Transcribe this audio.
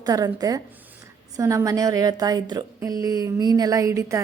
ಹೋಗ್ತಾರಂತೆ. So ನಮ್ಮ ಮನೆಯವ್ರು ಹೇಳ್ತಾ ಇದ್ರು, ಇಲ್ಲಿ ಮೀನೆಲ್ಲ ಹಿಡಿತಾರೆ.